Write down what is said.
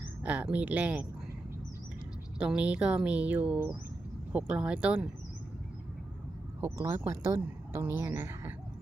มีดแรก ตรงนี้ก็มีอยู่600ต้น600กว่าต้นตรงนี้นะคะ